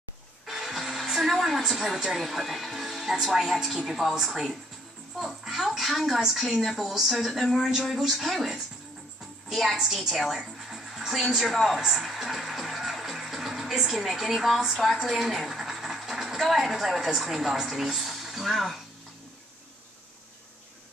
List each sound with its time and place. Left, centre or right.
0.5 s speech: centre
5.1 s music: centre
5.7 s speech: centre